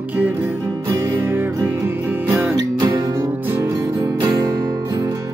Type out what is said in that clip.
And weary, unable to.